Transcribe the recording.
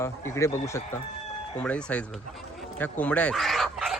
इकडे बघू शकता कोंबड्याची साईज बघा. ह्या कोंबड्या आहेत.